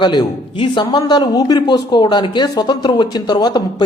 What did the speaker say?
లేవు. ఈ సంబంధాలు ఊపిరి పోసుకోవడానికే స్వతంత్రం వచ్చిన తర్వాత 30